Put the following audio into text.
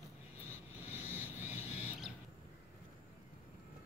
(no speech)